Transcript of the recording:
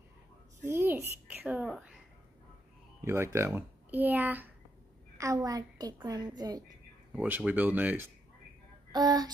He is cool. You like that one? Yeah, I like the Crimson. What should we build next?